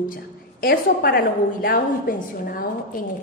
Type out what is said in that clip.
Eso para los jubilados y pensionados en